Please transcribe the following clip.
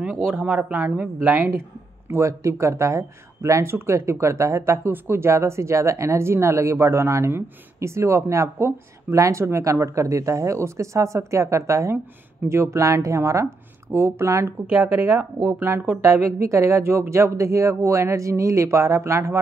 और हमारा प्लांट में ब्लाइंड वो एक्टिव करता है, ब्लाइंड शूट को एक्टिव करता है, ताकि उसको ज़्यादा से ज़्यादा एनर्जी ना लगे बड बनाने में, इसलिए वो अपने आप को ब्लाइंड शूट में कन्वर्ट कर देता है। उसके साथ साथ क्या करता है, जो प्लांट है हमारा वो प्लांट को क्या करेगा, वो प्लांट को डाइबैक भी करेगा। जो जब देखेगा कि वो एनर्जी नहीं ले पा रहा प्लांट हमारा।